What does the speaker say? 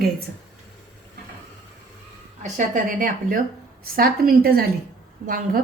घ्यायचं. अशा तऱ्हेने आपलं 7 मिनटं झाली वांग.